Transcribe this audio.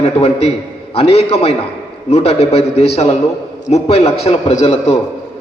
అనేకమైన 175 దేశాలలో 30 లక్షల ప్రజలతో.